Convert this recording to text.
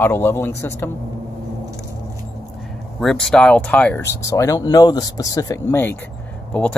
Auto leveling system. Rib style tires. So I don't know the specific make, but we'll